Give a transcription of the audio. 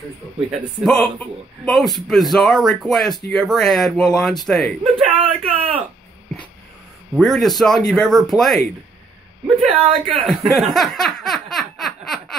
We had to sit on the floor. Most bizarre request you ever had while on stage. Metallica! Weirdest song you've ever played. Metallica!